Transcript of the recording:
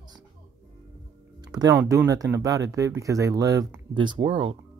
But they don't do nothing about it because they love this world.